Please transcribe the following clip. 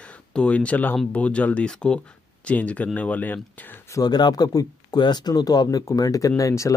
तो इंशाल्लाह हम बहुत जल्द इसको चेंज करने वाले हैं। सो अगर आपका कोई क्वेश्चन हो तो आपने कमेंट करना है, इंशाल्लाह।